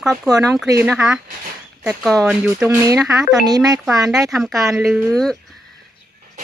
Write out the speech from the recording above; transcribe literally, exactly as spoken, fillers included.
ครอบครัวน้องครีมนะคะ แต่ก่อนอยู่ตรงนี้นะคะ ตอนนี้แม่ควานได้ทำการรื้อ